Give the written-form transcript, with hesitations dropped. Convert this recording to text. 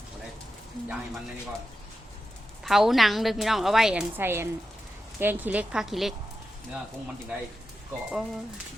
บ่ได้ย่างให้มันในนี้ก่อน เผาหนังเลยพี่น้องเอาไว้อันใส่อันแกงขี้เหล็กผักขี้เหล็ก เนื้อกุ้งมันจึงได้กรอบ โอ้ย